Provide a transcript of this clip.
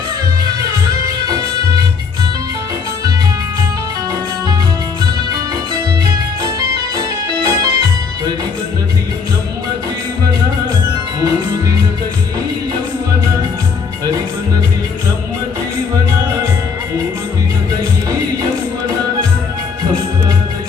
ಹರಿವ ನದಿಯು ನಮ್ಮ ಜೀವನ, 3 ದಿನದ ಈ ಯೌವನ. ಹರಿವ ನದಿಯು ನಮ್ಮ ಜೀವನ, 3 ದಿನದ ಈ ಯೌವನ. ಸಂಸಾರ.